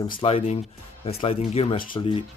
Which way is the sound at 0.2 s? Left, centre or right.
Left.